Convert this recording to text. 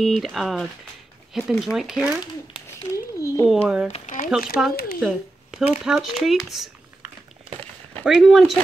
Need of hip and joint care or Pilchbox, the pill pouch treats, or even want to check